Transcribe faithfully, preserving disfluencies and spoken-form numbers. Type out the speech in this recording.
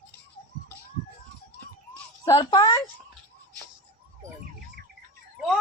સરપંચ.